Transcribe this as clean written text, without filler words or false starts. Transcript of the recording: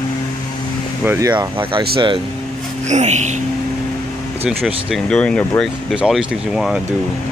But yeah, like I said, it's interesting. During the break, there's all these things you want to do.